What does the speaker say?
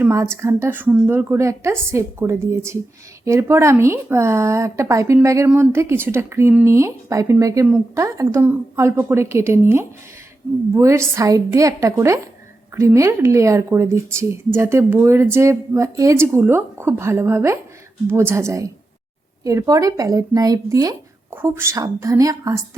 মাঝখানটা সুন্দর করে একটা শেপ করে দিয়েছি। এরপর আমি একটা পাইপিং ব্যাগের মধ্যে কিছুটা ক্রিম নিয়ে পাইপিং ব্যাগের মুখটা একদম অল্প করে কেটে নিয়ে বইয়ের সাইড দিয়ে একটা করে ক্রিমের লেয়ার করে দিচ্ছি, যাতে বইয়ের যে এজগুলো খুব ভালোভাবে বোঝা যায়। এরপরে প্যালেট নাইফ দিয়ে খুব সাবধানে আস্তে